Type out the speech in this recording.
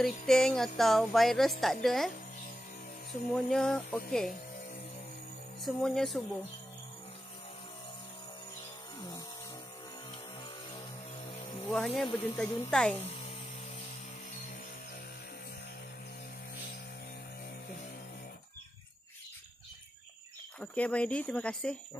Keriting atau virus tak ada eh. Semuanya okey. Semuanya subur. Buahnya berjuntai-juntai. Okey, Abang Edi, terima kasih.